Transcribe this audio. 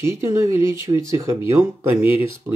Значительно увеличивается их объем по мере всплытия.